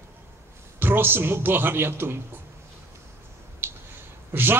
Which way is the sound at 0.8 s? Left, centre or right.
Right.